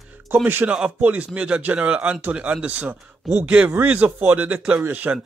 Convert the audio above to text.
Commissioner of Police Major General Anthony Anderson, who gave reason for the declaration,